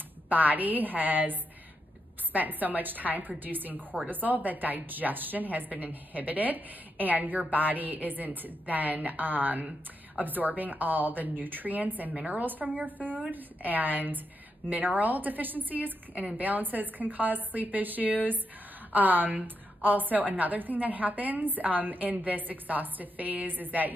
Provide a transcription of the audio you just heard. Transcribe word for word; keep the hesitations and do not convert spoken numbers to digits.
Body has spent so much time producing cortisol that digestion has been inhibited and your body isn't then um, absorbing all the nutrients and minerals from your food, and mineral deficiencies and imbalances can cause sleep issues. Um, also, another thing that happens um, in this exhaustive phase is that